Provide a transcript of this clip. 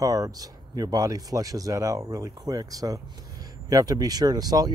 Carbs. Your body flushes that out really quick. So you have to be sure to salt.